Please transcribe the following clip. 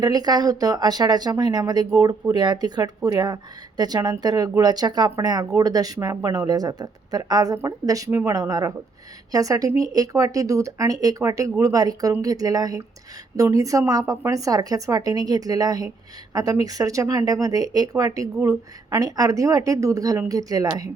Generally काय होतं, आषाढाच्या महिन्यामध्ये गोड पुऱ्या, तिखट पुऱ्या, त्याच्यानंतर गुळाच्या कापण्या, गोड दशम्या बनवल्या जातात. तर आज आपण दशमी बनवणार आहोत. ह्यासाठी मी 1 वाटी दूध आणि 1 वाटी गूळ बारीक करून घेतलेला आहे. दोन्हीचं माप आपण सारख्याच वाटीने घेतलेलं आहे. आता मिक्सरच्या भांड्यामध्ये 1 वाटी गूळ आणि अर्धी वाटी दूध घालून घेतलेलं आहे.